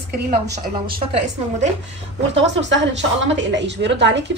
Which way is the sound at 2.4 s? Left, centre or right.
Right.